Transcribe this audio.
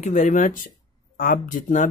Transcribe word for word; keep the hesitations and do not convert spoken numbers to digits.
You very much. आप जितना।